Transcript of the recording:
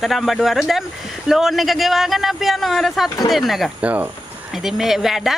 තරම් බඩු අර දැන් ලෝන් එක ගෙවාගෙන අපි යනවා අර සත්තු දෙන්න ගන්න. ඔව්. ඉතින් මේ වැඩ.